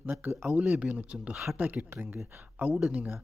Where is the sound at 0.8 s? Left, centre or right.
Right.